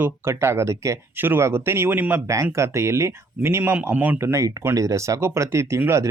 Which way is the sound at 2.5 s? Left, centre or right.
Right.